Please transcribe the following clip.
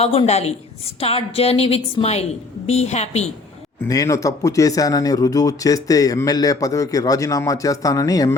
బాగుండాలి. Start journey with smile. Be happy. నేను తప్పు చేశానని రుజువు చేస్తే ఎమ్మెల్యే పదవికి రాజీనామా చేస్తానని.